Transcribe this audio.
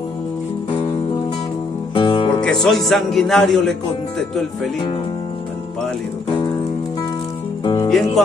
Porque soy sanguinario, le contestó el felino al pálido canario. Y en